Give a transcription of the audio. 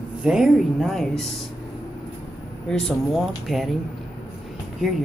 Very nice. Here's some more padding. Here.